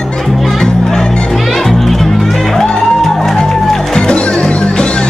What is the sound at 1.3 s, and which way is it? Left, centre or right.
Music, centre.